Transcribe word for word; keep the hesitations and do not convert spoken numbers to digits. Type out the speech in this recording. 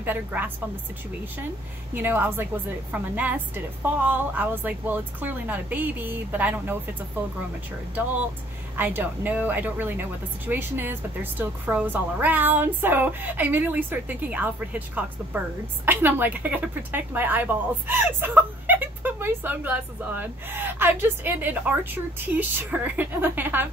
Better grasp on the situation. You know, I was like, was it from a nest? Did it fall? I was like, well, it's clearly not a baby, but I don't know if it's a full-grown mature adult. I don't know. I don't really know what the situation is, but there's still crows all around. So I immediately start thinking Alfred Hitchcock's The Birds, and I'm like, I gotta protect my eyeballs. So I put my sunglasses on. I'm just in an Archer t-shirt and I have